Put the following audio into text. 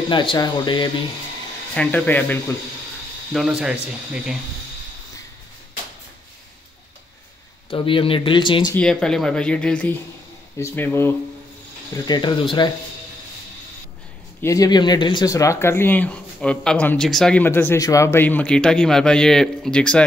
इतना अच्छा है होल्डर, ये भी सेंटर पे है बिल्कुल दोनों साइड से देखें। तो अभी हमने ड्रिल चेंज की है, पहले हमारे पास ये ड्रिल थी, इसमें वो रोटेटर दूसरा है। ये जी अभी हमने ड्रिल से सुराख कर लिए हैं और अब हम जिक्सा की मदद से, शवाब भाई मकीटा की हमारे पास ये जिक्सा है।